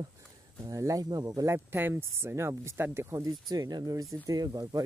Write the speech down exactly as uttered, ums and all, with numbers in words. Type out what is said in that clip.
लाइफमा भएको life times होइन, अब बिस्तारै देखाउँदैछु होइन। मेरो चाहिँ त्यही हो घर।